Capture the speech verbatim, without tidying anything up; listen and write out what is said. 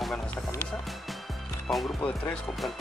O menos esta camisa. Para un grupo de tres compran.